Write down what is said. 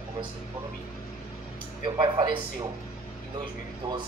Conversando Economia. Meu pai faleceu em 2012.